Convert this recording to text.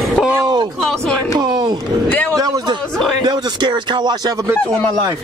Oh, close one. Oh, that was the scariest car wash I've ever been to in my life.